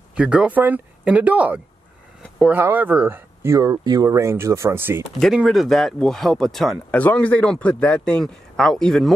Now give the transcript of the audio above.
Your girlfriend and a dog. Or however you arrange the front seat. Getting rid of that will help a ton. As long as they don't put that thing out even more.